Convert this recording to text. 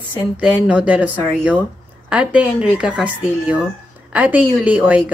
Centeno de Rosario, Ate Enrica Castillo, Ate Yuli Oiga,